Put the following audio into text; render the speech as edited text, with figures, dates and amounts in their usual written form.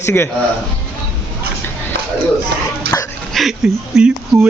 Sige. Ah. Ayos.